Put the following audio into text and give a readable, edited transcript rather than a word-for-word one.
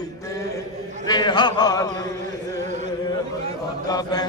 तेरे हवाले।